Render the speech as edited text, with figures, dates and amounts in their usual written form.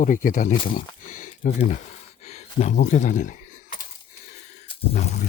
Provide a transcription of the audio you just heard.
우리 계단이더만 여기는 나무 계단이네. 나무.